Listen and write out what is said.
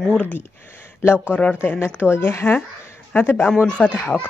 دي. لو قررت انك تواجهها هتبقى منفتح أكتر.